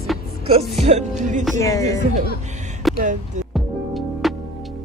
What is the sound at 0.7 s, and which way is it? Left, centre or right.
Music, right.